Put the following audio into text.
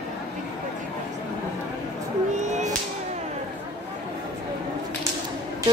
Нет.